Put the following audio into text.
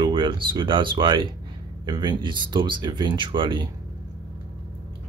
Well, so that's why it stops eventually.